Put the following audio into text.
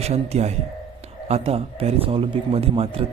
अशांती आहे. आता पॅरिस ऑलिम्पिकमध्ये मात्र.